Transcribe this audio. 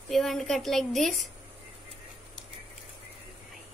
We want to cut like this.